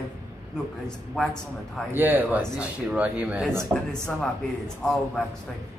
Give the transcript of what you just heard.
Look, there's wax on the table. Yeah, like this shit right here, man. And there's some up here, it's old wax. Like,